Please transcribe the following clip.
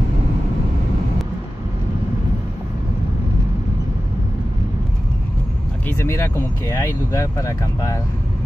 Aquí se mira como que hay lugar para acampar.